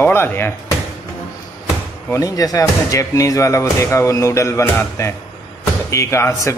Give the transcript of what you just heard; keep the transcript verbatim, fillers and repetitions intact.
हथौड़ा ले आए। वो नहीं, जैसे आपने जैपनीज वाला वो देखा, वो नूडल बनाते हैं तो एक हाथ से।